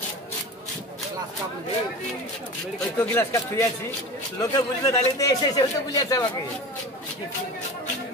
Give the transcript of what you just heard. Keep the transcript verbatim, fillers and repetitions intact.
ওই তো glass cup থুয়ে আছি, লোকে বুঝবে তাহলে তো এসে এসে তো বুঝেছে আমাকে।